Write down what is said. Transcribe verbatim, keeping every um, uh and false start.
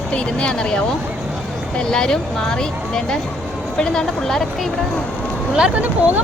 ഇരുന്നതാണെന്നറിയാവോ? അപ്പം എല്ലാവരും മാറി. ഇതേണ്ട, ഇപ്പോഴും താണ്ട പിള്ളേരൊക്കെ ഇവിടെ, പിള്ളേർക്കൊന്നും പോകാൻ.